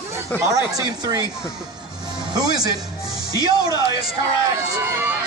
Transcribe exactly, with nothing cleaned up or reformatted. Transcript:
All right, team three. Who is it? Yoda is correct.